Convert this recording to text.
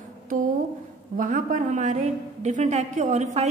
तो वहाँ पर हमारे डिफरेंट टाइप के ऑरिफाइस।